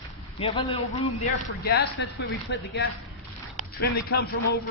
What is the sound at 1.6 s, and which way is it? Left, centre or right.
Speech, left.